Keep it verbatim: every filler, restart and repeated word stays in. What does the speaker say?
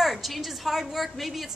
Change is hard work. Maybe it's